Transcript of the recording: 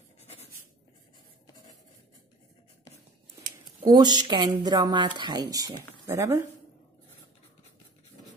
કોષ કેન્દ્રમાં થાય છે, બરાબર?